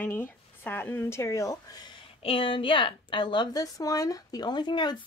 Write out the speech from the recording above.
Satin material. And yeah, I love this one. The only thing I would